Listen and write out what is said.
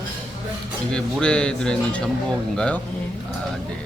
이게 물에 들어있는 전복인가요? 네. 아, 네.